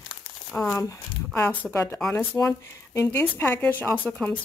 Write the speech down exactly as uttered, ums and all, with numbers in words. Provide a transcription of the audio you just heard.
Um, I also got the Honest one. In this package also comes